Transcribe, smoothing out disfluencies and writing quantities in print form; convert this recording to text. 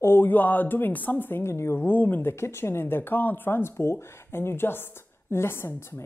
Or you are doing something in your room, in the kitchen, in the car, transport, and you just listen to me.